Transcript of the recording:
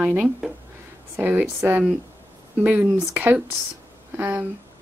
Lining. So it's Moon's Coats.